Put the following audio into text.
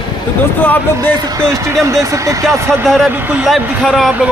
तो दोस्तों आप लोग देख सकते हो, स्टेडियम देख सकते हो, क्या सज है, बिल्कुल लाइव दिखा रहा हूँ आप लोगों।